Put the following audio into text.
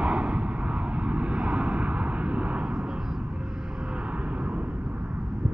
(no speech)